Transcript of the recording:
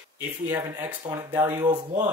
If we have an exponent value of 1,